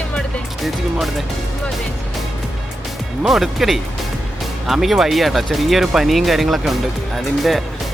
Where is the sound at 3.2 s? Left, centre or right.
Centre.